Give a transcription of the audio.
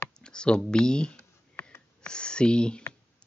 So B, C,